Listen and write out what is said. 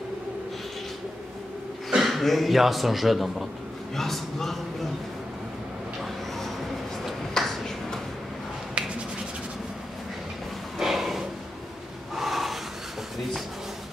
Ja sam žedan, brate. Ja sam gladan, brate. Pokrij se.